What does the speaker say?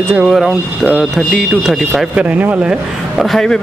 जो है वो अराउंड 30 to 35 का रहने वाला है और हाईवे।